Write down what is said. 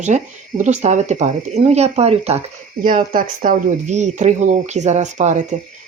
Вже буду ставити парити. Ну, я парю так. Я так ставлю дві-три головки зараз парити.